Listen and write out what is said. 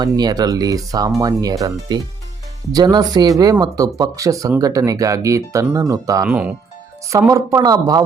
ಸಾಮಾನ್ಯರಲ್ಲಿ ಸಾಮಾನ್ಯರಂತೆ ಜನಸೇವೆ ಮತ್ತು ಪಕ್ಷ ಸಂಘಟನೆಗಾಗಿ ತನ್ನನ್ನು ತಾನು ಸಮರ್ಪಣಾ ಭಾವ.